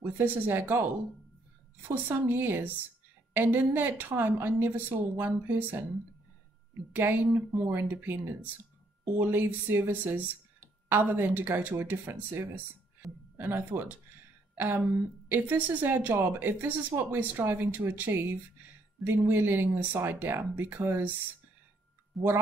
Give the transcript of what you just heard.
With this as our goal for some years. And in that time, I never saw one person gain more independence or leave services other than to go to a different service. And I thought, if this is our job, if this is what we're striving to achieve, then we're letting the side down, because what